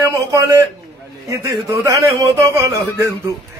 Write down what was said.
Mo kọ́lé ìtì tó dání mo tọkọ lọ jẹ́ntò.